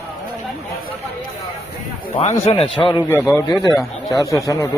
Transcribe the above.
506 રૂપિયા ભાવ થયો છે. 496.